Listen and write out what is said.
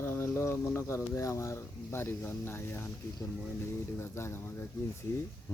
হলো মনে করো যে আমার বাড়ি ঘর নাই, এখন কি করবো, এই জায়গা মাগা কিনছি।